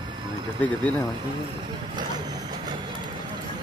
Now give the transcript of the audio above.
ကသ့ကသ့လဲၣ်.